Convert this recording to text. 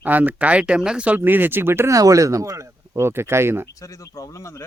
ಕಾಯಿ ಟೈಮ್ನಾಗ ಸ್ವಲ್ಪ ನೀರು ಹೆಚ್ಚಿಗೆ ಬಿಟ್ರೆ ನಾವು ಒಳ್ಳೇದು ನಮ್ಗೆ. ಒಳ್ಳೇದು. ಓಕೆ, ಕಾಯಿನ. ಸರ್, ಇದು ಪ್ರಾಬ್ಲಮ್ ಅಂದ್ರೆ.